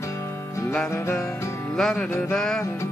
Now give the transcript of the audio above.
La da da, la da da da.